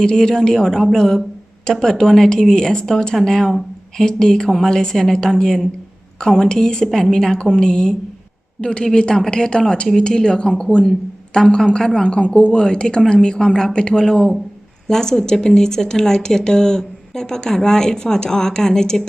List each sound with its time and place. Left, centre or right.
0.0 s a woman's voice: centre
12.0 s a woman's voice: left